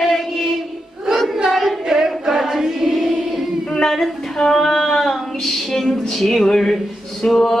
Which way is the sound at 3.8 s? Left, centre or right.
Centre.